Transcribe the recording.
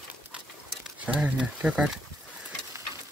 Sådan, ja. Det var godt.